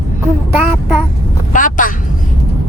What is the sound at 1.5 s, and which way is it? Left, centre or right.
Speech, left.